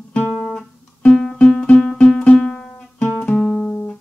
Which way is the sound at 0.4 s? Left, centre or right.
Centre.